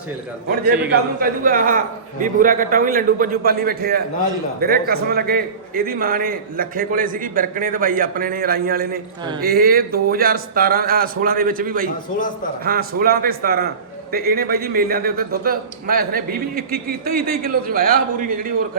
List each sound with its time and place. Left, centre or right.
0.9 s a man's voice: right